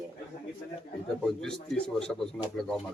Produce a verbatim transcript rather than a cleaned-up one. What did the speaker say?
इथं पंचवीस तीस वर्षापासून आपलं गाव.